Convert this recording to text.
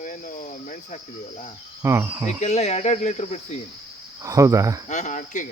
ಏನು ಮೆಣಸು ಹಾಕಿದೀವಲ್ಲ, ಹಾಂ ಹಾಂ ಇದಕ್ಕೆಲ್ಲ 2-2 ಲೀಟ್ರ್ ಬಿಡಿಸಿ. ಹೌದಾ? ಹಾಂ, ಅಡಿಕೆಗೆ.